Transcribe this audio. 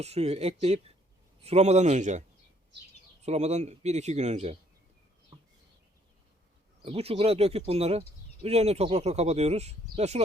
Suyu ekleyip sulamadan 1-2 gün önce bu çukura döküp bunları üzerine toprakla kapatıyoruz ve sula.